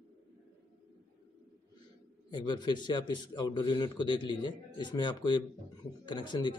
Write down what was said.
एक बार फिर से आप इस आउटडोर यूनिट को देख लीजिए। इसमें आपको ये कनेक्शन दिखाई।